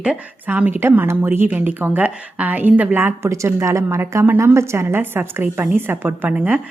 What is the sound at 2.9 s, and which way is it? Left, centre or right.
Speech, right.